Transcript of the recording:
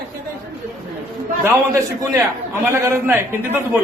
जाऊ म्हणता शिकून या, आम्हाला गरज नाही, हिंदीतच बोला.